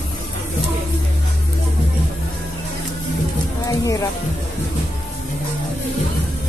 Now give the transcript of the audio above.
Ay, hirap.